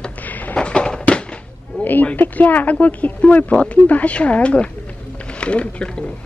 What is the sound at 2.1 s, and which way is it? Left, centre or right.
A woman's voice, left.